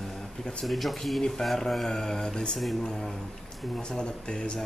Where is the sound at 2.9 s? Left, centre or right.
Centre.